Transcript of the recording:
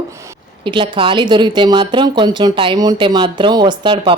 ఇట్లా ఖాళీ దొరికితే మాత్రం, కొంచెం టైం ఉంటే మాత్రం వస్తాడు పాపం.